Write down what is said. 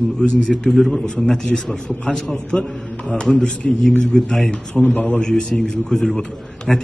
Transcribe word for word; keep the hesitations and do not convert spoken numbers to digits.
Өзінің зерттеулері бар ғой, соның нәтижесі бар. Сол қаншалықты өндіріске енгізуге дайын, соны бағалау жүйесі енгізілу көзделіп отыр.